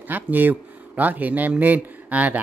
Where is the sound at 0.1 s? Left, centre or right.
Right.